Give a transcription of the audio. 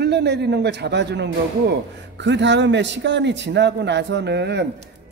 흘러내리는 걸 잡아주는 거고, 그 다음에 시간이 지나고 나서는.